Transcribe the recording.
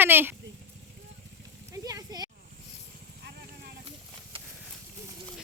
এখানে।